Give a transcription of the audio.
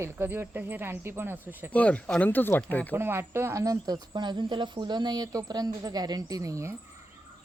कधी वाटतं हे रानटी पण असू शकेल. बर, अनंतच वाटतोय तो. पण वाटतोय अनंतच, पण अजून त्याला फुलं नाही आहे तोपर्यंत त्याचं गॅरंटी नाही आहे.